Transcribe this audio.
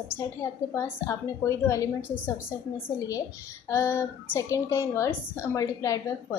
Subset है आपके पास, आपने कोई दो एलिमेंट्स उस सबसेट में से लिए, सेकंड का inverse multiplied by.